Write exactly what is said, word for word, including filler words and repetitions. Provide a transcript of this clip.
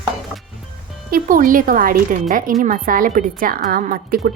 ഇപ്പോൾ ഉള്ളിയൊക്കെ വാടിയിട്ടുണ്ട്. ഇനി മസാല പിടിച്ച ആ മത്തിക്കുട്ട.